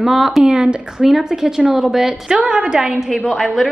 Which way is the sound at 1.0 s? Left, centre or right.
Centre.